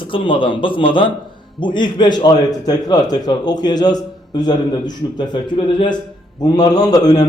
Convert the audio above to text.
Sıkılmadan, bıkmadan bu ilk 5 ayeti tekrar tekrar okuyacağız. Üzerinde düşünüp tefekkür edeceğiz. Bunlardan da önemli.